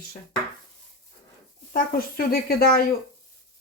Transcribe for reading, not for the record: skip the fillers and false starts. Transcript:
Також сюди кидаю.